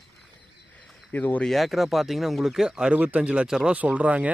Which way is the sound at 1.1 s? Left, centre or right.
Left.